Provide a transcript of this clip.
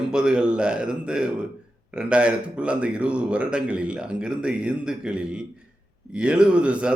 80களில் இருந்து 2000க்குள்ள அந்த 20 வருடங்களில் அங்கிருந்த இந்துக்களில் 70%